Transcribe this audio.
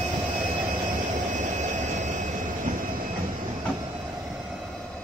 (no speech)